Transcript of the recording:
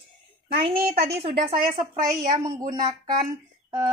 Nah, ini tadi sudah saya spray ya menggunakan